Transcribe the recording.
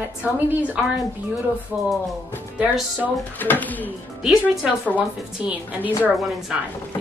Tell me these aren't beautiful. They're so pretty. These retail for $115 and these are a women's 9.